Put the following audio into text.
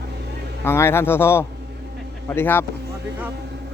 เอาไงท่านโทโท สวัสดีครับ สวัสดีครับ